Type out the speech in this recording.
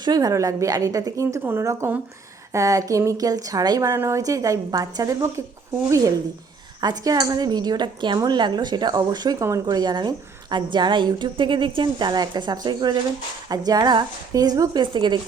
ভালো লাগবে। আর এটাতে কিন্তু কোনো রকম কেমিক্যাল ছাড়াই বানানো হয়েছে, তাই বাচ্চাদের পক্ষে খুবই হেলদি। আজকে আপনাদের ভিডিওটা কেমন লাগলো সেটা অবশ্যই কমেন্ট করে জানাবেন। আর যারা ইউটিউব থেকে দেখছেন তারা একটা সাবস্ক্রাইব করে দেবেন, আর যারা ফেসবুক পেজ থেকে দেখছেন।